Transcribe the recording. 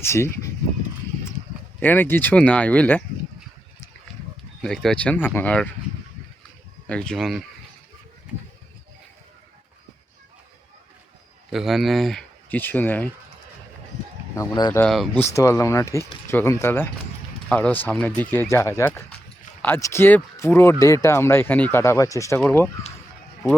এখানে কিছু নাই বুঝলে। দেখতে পাচ্ছেন আমার একজন, এখানে কিছু নেই, আমরা এটা বুঝতে পারলাম না ঠিক। চলুন তাহলে আরও সামনের দিকে যাওয়া যাক। আজকে পুরো ডেটা আমরা এখানেই কাটাবার চেষ্টা করব। পুরো।